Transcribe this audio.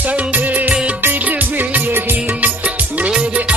संग दिल भी यही मेरे।